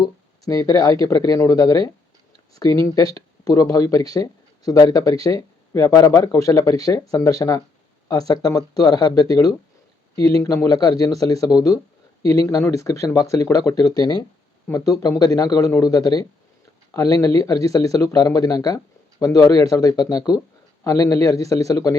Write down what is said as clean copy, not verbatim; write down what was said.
ಸ್ನೇಹಿತರೆ, ಆಯ್ಕೆ ಪ್ರಕ್ರಿಯೆ ನೋಡುವುದಾದರೆ ಸ್ಕ್ರೀನಿಂಗ್ ಟೆಸ್ಟ್, ಪೂರ್ವಭಾವಿ ಪರೀಕ್ಷೆ, ಸುಧಾರಿತ ಪರೀಕ್ಷೆ, ವ್ಯಾಪಾರ ಬಾರ್ ಕೌಶಲ್ಯ ಪರೀಕ್ಷೆ, ಸಂದರ್ಶನ. ಆಸಕ್ತ ಮತ್ತು ಅರ್ಹ ಅಭ್ಯರ್ಥಿಗಳು ಈ ಲಿಂಕ್ನ ಮೂಲಕ ಅರ್ಜಿಯನ್ನು ಸಲ್ಲಿಸಬಹುದು. ಈ ಲಿಂಕ್ ನಾನು ಡಿಸ್ಕ್ರಿಪ್ಷನ್ ಬಾಕ್ಸಲ್ಲಿ ಕೂಡ ಕೊಟ್ಟಿರುತ್ತೇನೆ. ಮತ್ತು ಪ್ರಮುಖ ದಿನಾಂಕಗಳು ನೋಡುವುದಾದರೆ, ಆನ್ಲೈನ್ನಲ್ಲಿ ಅರ್ಜಿ ಸಲ್ಲಿಸಲು ಪ್ರಾರಂಭ ದಿನಾಂಕ 1-6-2024. ಆನ್ಲೈನ್ನಲ್ಲಿ ಅರ್ಜಿ ಸಲ್ಲಿಸಲು ಕೊನೆಯ.